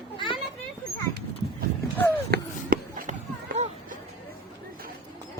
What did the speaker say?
Ahmet beni kurtar.